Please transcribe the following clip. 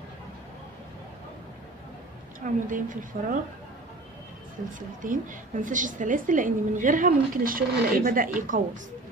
عمودين في الفراغ، سلسلتين. منساش السلاسل لأن من غيرها ممكن الشغل الاقيه بدأ يقوس.